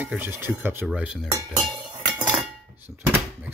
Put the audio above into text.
Think there's just 2 cups of rice in there a day. Sometimes it makes